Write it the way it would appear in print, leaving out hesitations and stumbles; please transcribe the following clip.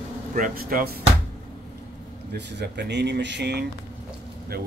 Prep stuff. This is a panini machine that